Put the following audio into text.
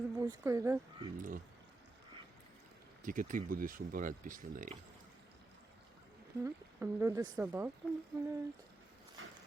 З Буською, да? Ну. Тільки ти будеш убирати після неї. Люди з собаками гуляють.